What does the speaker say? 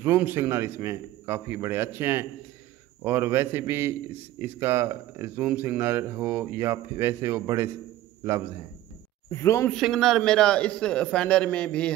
Zoom signal इसमें काफ़ी बड़े अच्छे हैं और वैसे भी इसका जूम सिग्नल हो या वैसे वो बड़े लफ्ज़ हैं। जूम सिग्नल मेरा इस फेंडर में भी।